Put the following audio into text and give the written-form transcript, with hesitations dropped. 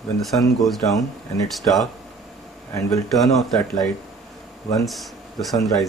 when the sun goes down and it's dark, and will turn off that light once the sun rises.